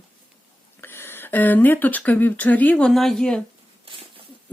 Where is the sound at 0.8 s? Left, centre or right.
Left.